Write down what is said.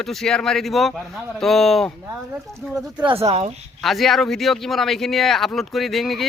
Share মাৰি দিব। তো আজি আৰু ভিডিঅ' কি বনাম, এইখিনিয়ে আপলোড কৰি দিম নেকি।